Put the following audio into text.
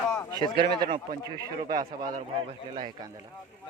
शेतकरी मित्रांनो, 2500 रुपये असा बाजारभाव भेटलेला आहे कांद्याला.